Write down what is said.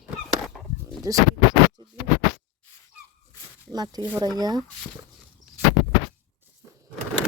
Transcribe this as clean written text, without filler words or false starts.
মাটি হরাইয়া।